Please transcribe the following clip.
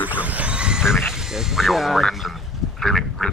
There's the shad.